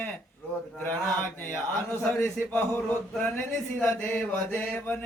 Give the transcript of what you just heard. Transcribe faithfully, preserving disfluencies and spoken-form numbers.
ರುದ್ರನಾಜ್ಞೆಯ ಅನುಸರಿಸಿ ಬಹು ರುದ್ರ ನೆನೆಸಿದ ದೇವ ದೇವನೇ.